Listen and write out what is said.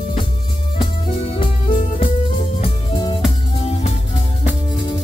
(no speech)